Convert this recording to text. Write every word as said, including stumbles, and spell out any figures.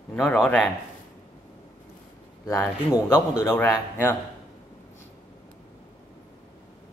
Nói rõ ràng là cái nguồn gốc nó từ đâu ra nha.